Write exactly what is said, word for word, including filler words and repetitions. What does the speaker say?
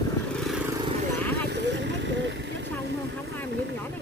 Lạ hả chị, em thấy trước xong không ai mà nhỏ.